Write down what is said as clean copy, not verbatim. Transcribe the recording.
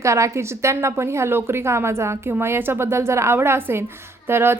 करा की त्यांना पण ह्या लोकरी कामाचा किंवा याच्याबद्दल जर आवड असेल तर.